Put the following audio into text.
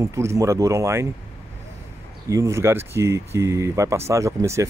Um tour de morador online. E um dos lugares que vai passar, já comecei a